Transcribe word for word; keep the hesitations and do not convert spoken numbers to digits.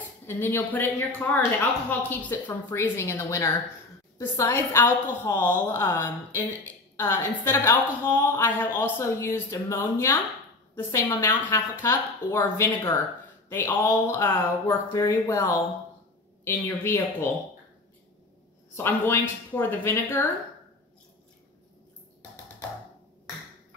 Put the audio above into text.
And then you'll put it in your car. The alcohol keeps it from freezing in the winter. Besides alcohol, um, in, uh, instead of alcohol, I have also used ammonia, the same amount, half a cup, or vinegar. They all uh, work very well in your vehicle. So I'm going to pour the vinegar.